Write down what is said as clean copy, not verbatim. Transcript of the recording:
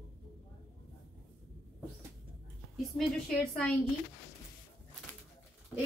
इसमें जो शेड्स आएंगी,